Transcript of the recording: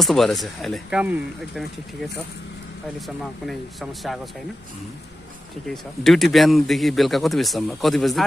कस्तो भइरहेछ अहिले? काम एकदमै ठिक ठिकै छ, अहिलेसम्म कुनै समस्या आएको छैन, ठिकै छ। ड्युटी बिहानदेखि बेलुका कति बजीसम्म, कति बजीदेखि?